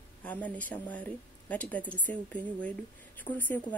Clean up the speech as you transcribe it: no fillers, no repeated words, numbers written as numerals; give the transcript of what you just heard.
Hama neshamwari, ngatigadzirisei upenyu hwedu, zvikuru sei kuva.